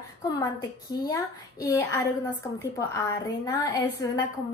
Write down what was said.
Con mantequilla y algunos como tipo harina. Es una.